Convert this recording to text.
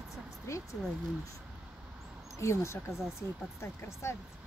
Встретила юношу. Юноша оказался ей под стать, красавец.